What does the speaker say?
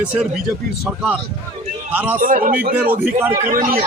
দেশের বিজেপির সরকার তারা শ্রমিকদের অধিকার কেড়ে নিয়ে।